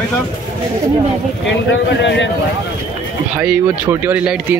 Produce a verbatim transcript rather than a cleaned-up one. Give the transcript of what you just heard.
भाई वो छोटी वाली लाइट तीन।